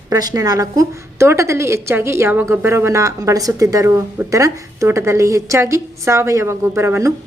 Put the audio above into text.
ಪ್ರಶ್ನೆ 4, ತೋಟದಲ್ಲಿ ಹೆಚ್ಚಾಗಿ ಯಾವ ಗೊಬ್ಬರವನ್ನು ಬಳಸುತ್ತಿದ್ದರು? ಉತ್ತರ, ತೋಟದಲ್ಲಿ ಹೆಚ್ಚಾಗಿ ಸಾವಯವ ಗೊಬ್ಬರವನ್ನು.